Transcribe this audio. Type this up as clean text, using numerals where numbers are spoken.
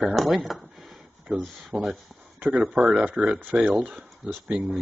Apparently, because when I took it apart after it failed, this being